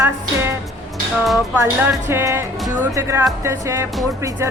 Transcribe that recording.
છે, પાર્લર છે, jute craft છે, ફૂડ.